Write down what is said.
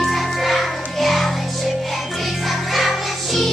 Times round with the gallant ship, and three times round when she.